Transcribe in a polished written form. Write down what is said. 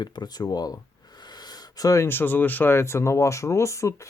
Відпрацювало. Все інше залишається на ваш розсуд.